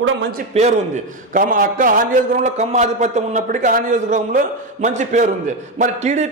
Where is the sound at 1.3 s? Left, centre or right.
Right.